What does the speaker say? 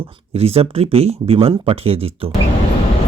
Reserve ট্রিপেই বিমান পাঠিয়ে দিত।